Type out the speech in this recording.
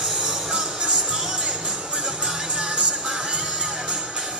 Woke up this morning with a pint glass in my hand.